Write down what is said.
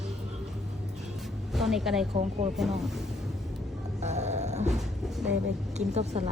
ตอนนี้ก็ได้ของโคพี่น้อง ได้ไปกินกับสลัด